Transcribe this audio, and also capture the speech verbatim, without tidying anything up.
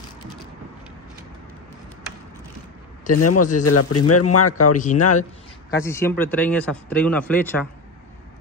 Tenemos desde la primer marca original, casi siempre traen esa, trae una flecha.